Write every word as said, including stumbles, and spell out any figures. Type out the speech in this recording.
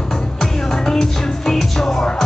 Feel the need to feed your.